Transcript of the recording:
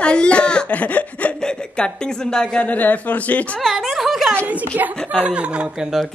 അല്ല. കട്ടിങ്സ് ഉണ്ടാക്കാൻ ഒരു A4 sheet. വേണേ നമുക്ക് ആലോചിക്കാം. അത് നോക്കണ്ട.